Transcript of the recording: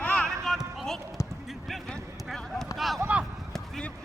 5 เล่นก่อน 6 7 8 9 10.